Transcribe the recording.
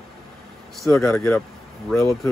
Still got to get up relatively.